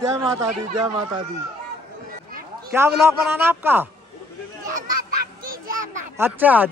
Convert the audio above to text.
जय माता दी, जय माता दी। क्या ब्लॉग बनाना आपका? अच्छा।